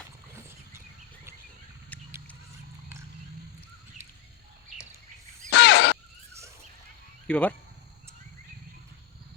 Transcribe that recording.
কি ব্যাপার?